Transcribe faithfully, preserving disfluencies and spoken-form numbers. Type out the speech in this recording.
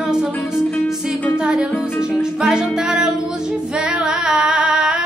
Nossa luz, se cortar a luz, a gente vai jantar à luz de vela.